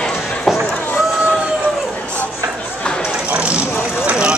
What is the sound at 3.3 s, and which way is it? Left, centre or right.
Vehicle, right.